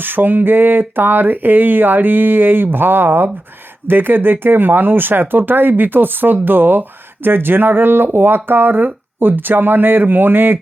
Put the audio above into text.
সঙ্গে তার এই আড়ি, এই ভাব দেখে দেখে মানুষ এতটাই বীতশ্রদ্ধ যে জেনারেল ওয়াকার উজ্জামানের মনে